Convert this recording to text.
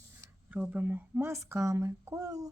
Робимо мазками коло.